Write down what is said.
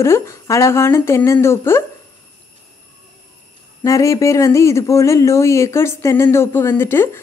ஒரு அழகான தென்னந்தோப்பு. நிறைய பேர் வந்து இது போல் லோ ஏக்கர்ஸ் தென்னந்தோப்பு வந்துட்டு.